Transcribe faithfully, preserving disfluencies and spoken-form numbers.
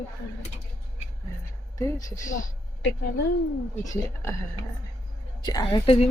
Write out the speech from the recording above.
দেখেছিস? টেকনোলজি। হ্যাঁ, আর একটা জিনিস।